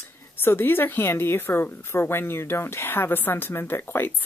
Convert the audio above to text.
So these are handy for when you don't have a sentiment that quite